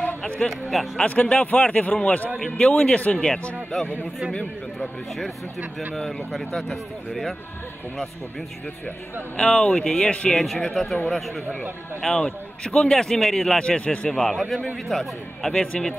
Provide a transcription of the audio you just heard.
Ați cântat foarte frumos. De unde sunteți? Da, vă mulțumim pentru aprecieri. Suntem din localitatea Sticlăria, comuna Scobinți, județul Iași. A, uite, Ieșeni. Vecinătatea orașului Hârlău. A, uite. Și cum de-ați nimerit la acest festival? Avem invitație. Aveți invitație.